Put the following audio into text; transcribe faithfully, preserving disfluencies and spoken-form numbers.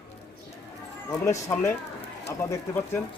ভবনের সামনে আপনারা দেখতে পাচ্ছেন।